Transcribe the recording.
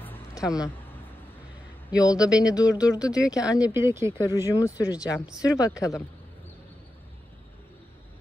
Tamam. Yolda beni durdurdu. Diyor ki anne bir dakika rujumu süreceğim. Sür bakalım.